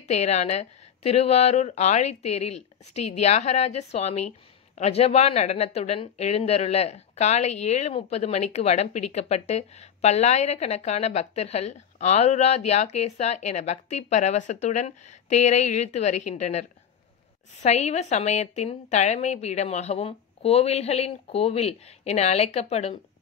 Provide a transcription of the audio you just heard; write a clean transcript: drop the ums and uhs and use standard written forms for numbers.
தேரான திருவாரூர் ஆழித்தேரில் ஸ்ரீ தியாகராஜ சுவாமி அஜபா நடனத்துடன் எழுந்தருள காலை 7:30 மணிக்கு வடம் பிடிக்கப்பட்டு பல்லாயிரக்கணக்கான பக்தர்கள் ஆரூரா தியாகேசா என பக்தி பரவசத்துடன் தேரை இழுத்து வருகின்றனர். சைவ சமயத்தின் தலைமை பீடமாகவும் கோவில்களின் கோவில் என அழைக்கப்படும்.